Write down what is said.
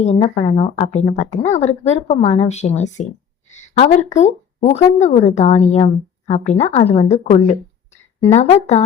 என்ன பண்ணணும் அப்படின்னு பார்த்தீங்கன்னா, அவருக்கு விருப்பமான விஷயங்களை செய்யணும். அவருக்கு உகந்த ஒரு தானியம் அப்படின்னா அது வந்து கொள்ளு. நவ.